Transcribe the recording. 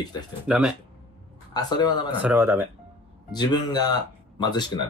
きた人に。ダメ。あ、それはダメなの。それはダメ。自分が貧しくなる。